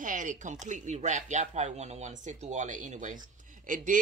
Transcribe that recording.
Had it completely wrapped. Y'all probably want to sit through all that anyway. It did.